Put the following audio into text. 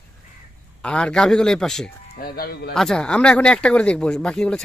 আর গাভীগুলো এই পাশে। হ্যাঁ, গাভিগুলো। আচ্ছা, আমরা এখন একটা করে দেখবো, বাকিগুলো।